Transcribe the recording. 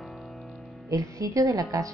El sitio de la casa.